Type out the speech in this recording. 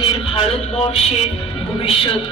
ভারতবর্ষের ভবিষ্যৎ।